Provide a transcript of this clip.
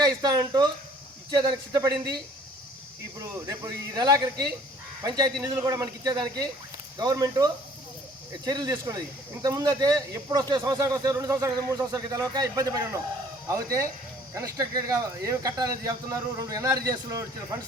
ఇస్తానంటూ ఇచ్చేదానికి సిద్ధపడింది. ఇప్పుడు రేపు ఈ నెలాఖరికి పంచాయతీ నిధులు కూడా మనకి ఇచ్చేదానికి గవర్నమెంట్ చర్యలు తీసుకున్నది. ఇంతకుముందు అయితే ఎప్పుడు వస్తే సంవత్సరానికి వస్తే, 2 సంవత్సరాలకి, 3 సంవత్సరాలకి తెలవక ఇబ్బంది పడి ఉన్నాం. అయితే కన్స్ట్రక్టెడ్గా ఏమి కట్టాలని చెప్తున్నారు. 2 ఎన్ఆర్జీఎస్లో వచ్చిన ఫండ్స్.